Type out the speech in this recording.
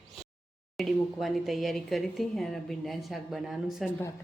Ready મૂકવાની તૈયારી કરી હતી અને ભીંડાનું શાક બનાવવાનું છે અને ભાખરી.